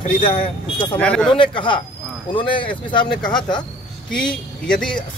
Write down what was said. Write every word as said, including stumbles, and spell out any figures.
खरीदा है उसका सामान। उन्होंने कहा, उन्होंने एसपी साहब ने कहा था कि यदि।